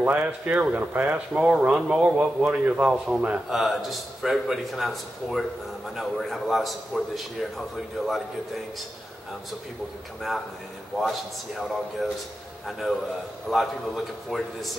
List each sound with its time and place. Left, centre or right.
0.0 s speech: right
3.4 s a man's voice: centre
11.0 s a man's voice: centre